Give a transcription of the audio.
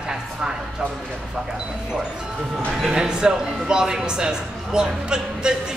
Cats behind. Tell them to get the fuck out of our forest. And so the bald eagle says, well, but the